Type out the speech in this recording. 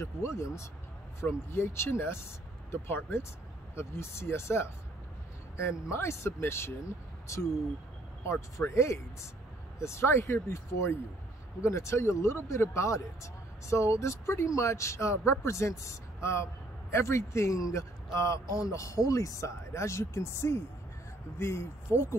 Williams from EH&S Department of UCSF. And my submission to Art for AIDS is right here before you. We're going to tell you a little bit about it. So this pretty much represents everything on the holy side. As you can see, the focal